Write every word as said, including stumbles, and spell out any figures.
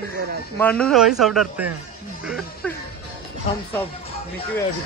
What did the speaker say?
मांडू से भाई सब डरते हैं। हम सब। मिकी।